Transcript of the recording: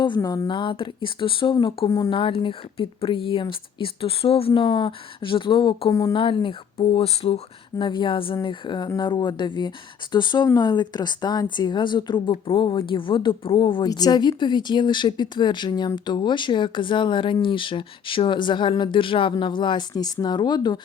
Надр, і стосовно комунальних підприємств, і стосовно житлово-комунальних послуг, нав'язаних народові, стосовно електростанцій, газотрубопроводів, водопроводів. І ця відповідь є лише підтвердженням того, що я казала раніше, що загальнодержавна власність народу.